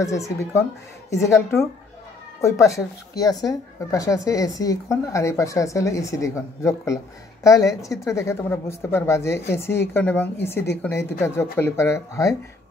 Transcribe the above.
ACB কোণ is equal to ওই পাশের কি আছে, ওই পাশে আছে এসি কোণ আর এই পাশে আছে হলো ইসিডি কোণ, যোগ করলাম। তাহলে চিত্র দেখে তোমরা বুঝতে পারবা যে এসি কোণ এবং ইসিডি কোণ এই দুটা যোগ করলে পরে হয়।